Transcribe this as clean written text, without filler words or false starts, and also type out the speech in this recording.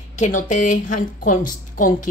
que no te dejan conquistar.